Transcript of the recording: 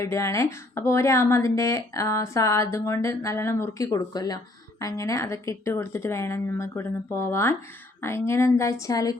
ഇടുകയാണ്. അപ്പോൾ ഒരാമ അതിന്റെ അതും കൊണ്ട് നല്ലോണം മുറുക്കി കൊടുക്കുമല്ലോ. അങ്ങനെ അതൊക്കെ ഇട്ട് കൊടുത്തിട്ട് വേണം നമുക്ക് ഇവിടുന്ന് പോവാൻ. അങ്ങനെ എന്താ വെച്ചാൽ.